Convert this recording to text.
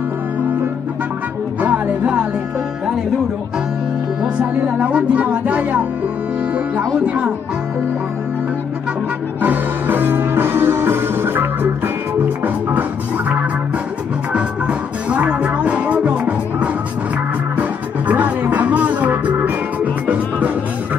Dale, dale, dale duro. Dos salidas, la última batalla. La última. Prepara, prepara, loco. Dale, hermano.